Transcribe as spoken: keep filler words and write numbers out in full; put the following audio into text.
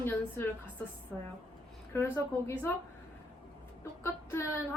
연수를 갔었어요. 그래서 거기서 똑같은.